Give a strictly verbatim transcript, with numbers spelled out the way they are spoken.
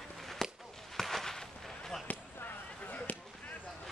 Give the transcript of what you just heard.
One.